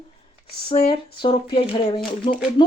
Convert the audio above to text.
Сир 45 гривень. Одну.